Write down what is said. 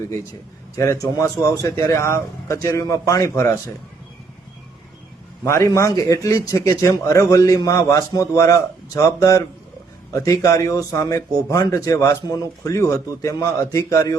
ગઈ છે. જ્યારે ચોમાસું આવશે ત્યારે આ કચેરીમાં પાણી ભરાશે. મારી માંગ એટલી જ છે કે જેમ અરવલ્લીમાં વાસ્મો દ્વારા જવાબદાર અધિકારીઓ સામે કૌભાંડ જે વાસ્મોનું ખુલ્યું હતું, તેમાં અધિકારીઓ